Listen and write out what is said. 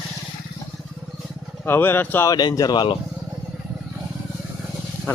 હવે રસ્તો આવે ડેન્જર વાળો.